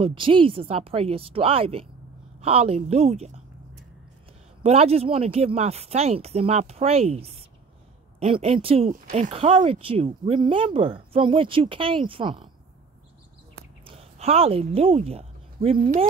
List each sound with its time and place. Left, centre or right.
0.0 s speech: right
4.6 s speech: right
13.9 s a woman's voice: right